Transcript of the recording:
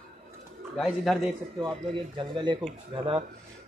Guys इधर देख सकते हो आप लोग, एक जंगल है खूब घना।